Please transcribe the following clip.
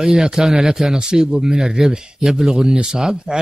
وإذا كان لك نصيب من الربح يبلغ النصاب.